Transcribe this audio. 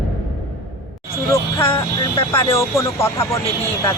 সুরক্ষার ব্যাপারেও কোনো কথা বলেনি।